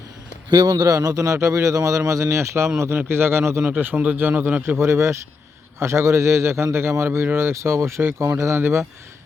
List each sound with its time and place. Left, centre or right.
0.6 s a man's voice: right
2.0 s a man's voice: right
2.9 s a man's voice: right
3.6 s a man's voice: right
4.8 s a man's voice: right